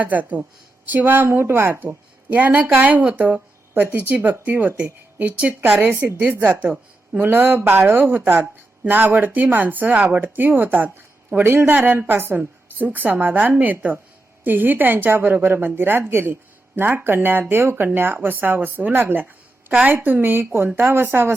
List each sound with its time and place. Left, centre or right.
0.0 s a woman's voice: right
2.3 s a woman's voice: right
5.8 s a woman's voice: right
7.2 s a woman's voice: right
11.4 s a woman's voice: right
19.2 s a sound: right
19.9 s a woman's voice: right